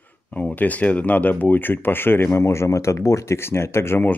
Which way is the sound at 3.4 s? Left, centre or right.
Left.